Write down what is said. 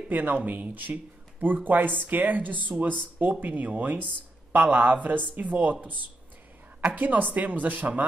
Penalmente por quaisquer de suas opiniões, palavras e votos. Aqui nós temos a chamada